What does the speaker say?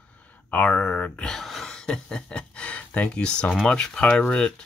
Arg. Thank you so much, Pirate.